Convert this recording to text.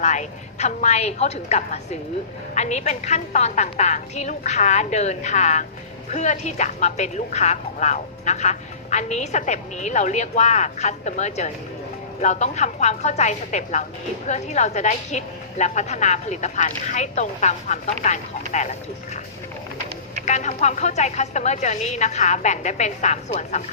อะไรทำไมเขาถึงกลับมาซื้อ อันนี้เป็นขั้นตอนต่างๆ ที่ลูกค้าเดินทาง เพื่อที่จะมาเป็นลูกค้าของเรานะคะ อันนี้step นี้เราเรียกว่า customer journey เราต้องทำความเข้าใจ step เหล่านี้เพื่อที่เราจะได้คิดและพัฒนาผลิตภัณฑ์ให้ตรงตามความต้องการของแต่ละจุดค่ะ การทำความเข้าใจ customer journey นะคะ แบ่งได้เป็น 3 ส่วนสำคัญ